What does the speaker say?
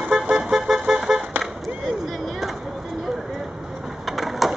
It's the new.